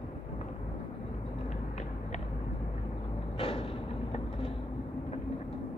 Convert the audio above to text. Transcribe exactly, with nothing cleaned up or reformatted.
(no speech)